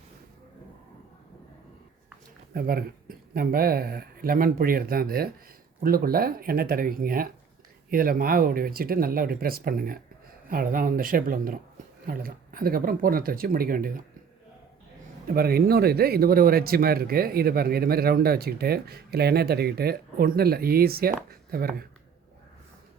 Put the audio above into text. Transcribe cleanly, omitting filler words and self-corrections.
இதை பாருங்கள், நம்ம லெமன் புழியறது தான் அது. உள்ளுக்குள்ளே எண்ணெய் தடவிக்கிங்க. இதில் மாவு அப்படி வச்சுட்டு நல்லா அப்படி ப்ரெஸ் பண்ணுங்கள். அவ்வளோதான், அந்த ஷேப்பில் வந்துடும். அவ்வளோதான். அதுக்கப்புறம் பூரணத்தை வச்சு முடிக்க வேண்டியதுதான். இது பாருங்கள், இன்னொரு இது ஒரு அச்சு மாதிரி இருக்குது. இது பாருங்கள், இது மாதிரி ரவுண்டாக வச்சுக்கிட்டு இதில் எண்ணெய் தடவிக்கிட்டு ஒன்றும் இல்லை, ஈஸியாக இதை பாருங்கள்.